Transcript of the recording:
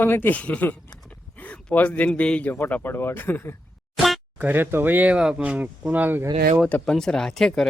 નથી. પોસ્ટ દિન બેહી ગયો ફોટા પડવા. ઘરે તો વહી આવ્યા, પણ કુણાલ ઘરે આવ્યો તો પંચર હાથે કરે.